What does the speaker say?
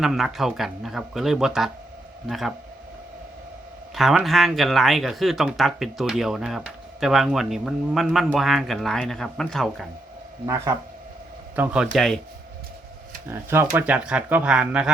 น้ำหนักเท่ากันนะครับ ก็เลยบ่ตัดนะครับ ถ้ามันห่างกันหลายก็คือต้องตัดเป็นตัวเดียวนะครับ แต่ว่างวดนี้มันบ่ห่างกันหลายนะครับ มันเท่ากันนะครับ ต้องเข้าใจ ชอบก็จัดขัดก็ผ่านนะครับ